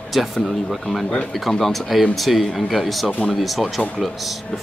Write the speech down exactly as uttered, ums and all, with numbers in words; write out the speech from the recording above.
Definitely recommend it. You come down to A M T and get yourself one of these hot chocolates.